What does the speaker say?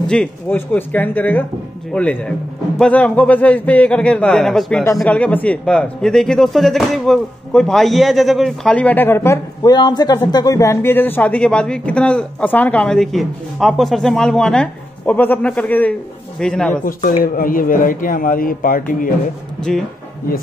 जी। वो इसको स्कैन करेगा और ले जाएगा। बस हमको बस इस पे ये करके देना, बस प्रिंट आउट निकाल के बस ये। बस। ये देखिए दोस्तों, जैसे कि कोई भाई है, जैसे कोई खाली बैठा घर पर, वो आराम से कर सकता है। कोई बहन भी है, जैसे शादी के बाद भी, कितना आसान काम है। देखिए आपको सर से माल मंगवाना है और बस अपना करके भेजना है। बस। कुछ तरह ये वेराइटियाँ हमारी, ये पार्टी वियर है जी। ये।